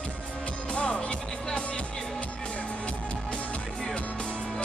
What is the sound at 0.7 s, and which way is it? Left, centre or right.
Music, left.